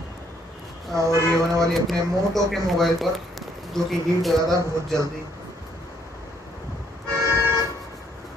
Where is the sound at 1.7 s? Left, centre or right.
Centre.